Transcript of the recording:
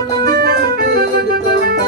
நெஞ்சு கொழுப்பு எடுத்தவன்.